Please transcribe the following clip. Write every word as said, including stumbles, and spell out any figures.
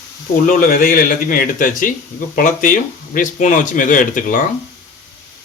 இப்போ உள்ளே உள்ள விதைகள் எல்லாத்தையுமே எடுத்தாச்சு. இப்போ பழத்தையும் அப்படியே ஸ்பூனை வச்சு மெதுவாக எடுத்துக்கலாம்.